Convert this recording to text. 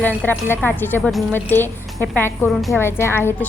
नंतर आपल्याला काचेच्या बरणीमध्ये हे पॅक करून ठेवायचे आहे.